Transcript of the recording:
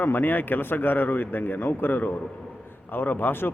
ಮನೆಯ ಕೆಲಸಗಾರರು ಇದ್ದಂಗೆ, ನೌಕರರು ಅವರು. ಅವರ ಭಾಷೆ.